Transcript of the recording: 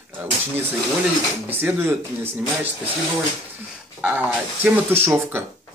Ученицей Олей беседую, ты меня снимаешь, спасибо, Оль. А тема тушевка.